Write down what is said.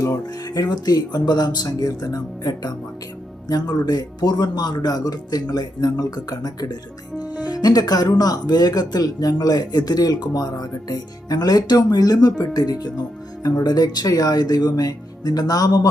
Lord. 79-ാം സങ്കീർത്തനം 8-ാം വാക്യം. ഞങ്ങളുടെ പൂർവന്മാരുടെ അകൃത്യങ്ങളെ ഞങ്ങൾക്ക് കണക്കിടരുതേ. നിന്റെ കരുണ വേഗത്തിൽ ഞങ്ങളെ എതിരേൽക്കുമാറാകട്ടെ. ഞങ്ങൾ ഏറ്റവും എളിമപ്പെട്ടിരിക്കുന്നു. ഞങ്ങളുടെ രക്ഷയായ ദൈവമേ, നിന്റെ നാമ.